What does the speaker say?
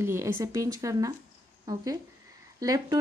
लिए ऐसे पिंच करना। Okay, left to.